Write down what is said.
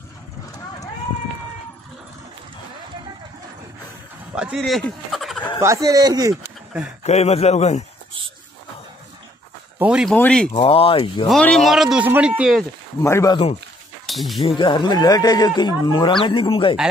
पाछी रे, पाछी रे जी। कई मतलब कई? भंवरी, भंवरी। हाँ यार। भंवरी मारो दुश्मनी तेज। मारी बात सुन। ये क्या हाथ में लट है जो कहीं मोरा में नहीं घुमकाई?